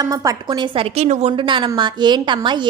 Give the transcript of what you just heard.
అమ్మ పట్టుకునేసరికి నువ్వు ఉండు నానమ్మ, ఏంటమ్మా?